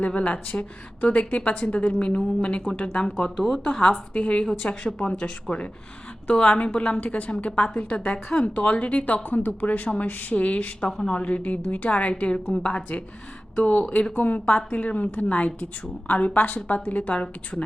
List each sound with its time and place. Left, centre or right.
0.0 s a woman's voice: left
3.3 s speech: centre
3.6 s a woman's voice: left
4.4 s speech: centre
5.2 s a woman's voice: left
10.8 s speech: centre
11.1 s a woman's voice: left